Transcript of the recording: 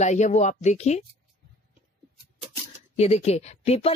लाई है वो आप देखिए। ये देखिए, पेपर।